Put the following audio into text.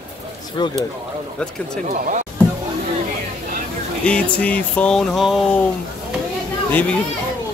It's real good. Let's continue. E.T. Phone Home. They even give